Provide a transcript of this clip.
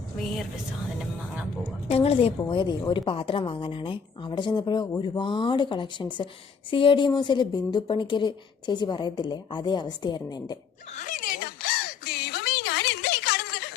വേറൊരു സാധനം വാങ്ങാൻ പോവാം. ഞങ്ങളിതേ പോയതേ ഒരു പാത്രം വാങ്ങാനാണേ. അവിടെ ചെന്നപ്പോഴോ ഒരുപാട് കളക്ഷൻസ്. CID മൂസയിലെ ബിന്ദു പണിക്കർ ചേച്ചി പറയത്തില്ലേ, അതേ അവസ്ഥയായിരുന്നു എന്റെ. ദൈവമേ, ഞാൻ എന്തായി കാണുന്നത്?